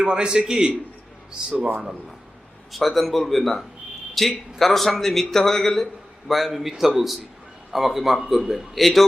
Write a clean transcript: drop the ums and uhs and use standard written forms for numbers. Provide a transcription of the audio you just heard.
বানাইছে কি? সুবহানাল্লাহ। শয়তান বলবে না। ঠিক কারোর সামনে মিথ্যা হয়ে গেলে, ভাই আমি মিথ্যা বলছি, আমাকে মাফ করবেন, এইটাও।